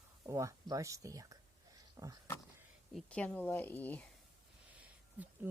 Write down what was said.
О, бачите як. О. І кинула, і.